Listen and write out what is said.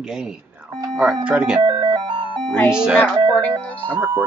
Game now. All right, try it again. Reset. Are you not recording this? I'm recording.